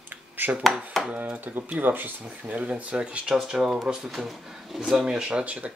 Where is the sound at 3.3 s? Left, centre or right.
Centre.